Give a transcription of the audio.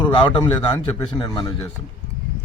రావటం లేదా అని చెప్పేసి నేను మనవి చేస్తున్నాను.